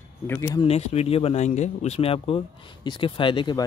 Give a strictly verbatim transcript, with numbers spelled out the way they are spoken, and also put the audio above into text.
जो कि हम नेक्स्ट वीडियो बनाएंगे उसमें आपको इसके फ़ायदे के बारे।